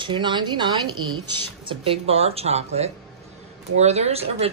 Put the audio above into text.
$2.99 each. It's a big bar of chocolate. Werther's.